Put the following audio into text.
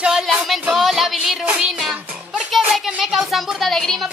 Le aumentó la bilirrubina, porque ve que me causan burda de grima.